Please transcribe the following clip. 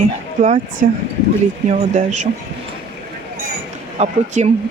Плаття, літню одежу. А потім.